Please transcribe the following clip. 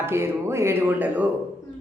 పేరు ఏడుకొండలు.